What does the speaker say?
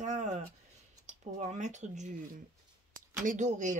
Ça, pouvoir mettre du mes dorés.